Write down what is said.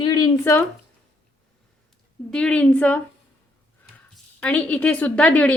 1.5 inch, 1.5 inch आणि इथे सुद्धा 1.5.